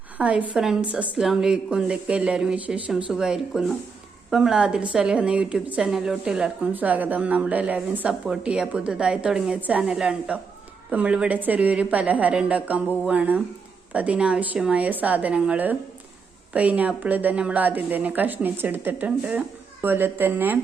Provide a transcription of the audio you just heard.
Hi friends, അസ്സലാമു അലൈക്കും. എന്തൊക്കെ എല്ലാവരും വിശേഷം? സുഖമായിരിക്കുന്നു. അപ്പോൾ നമ്മൾ ആദിൽ സാലിഹ് എന്ന യൂട്യൂബ് ചാനലിലോട്ട് എല്ലാവർക്കും സ്വാഗതം. നമ്മളെല്ലാവരും സപ്പോർട്ട് ചെയ്യുക. പുതുതായി തുടങ്ങിയ ചാനലാണ് കേട്ടോ. അപ്പോൾ നമ്മളിവിടെ ചെറിയൊരു പലഹാരം ഉണ്ടാക്കാൻ പോവുകയാണ്. അപ്പം അതിനാവശ്യമായ സാധനങ്ങൾ പൈനാപ്പിൾ തന്നെ നമ്മൾ ആദ്യം തന്നെ കഷ്ണിച്ചെടുത്തിട്ടുണ്ട്. അതുപോലെ തന്നെ.